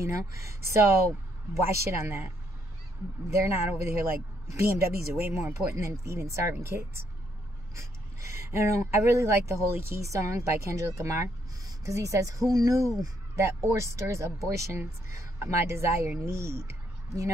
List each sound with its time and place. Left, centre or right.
0.0 s speech: right
3.3 s speech: right
13.4 s speech: right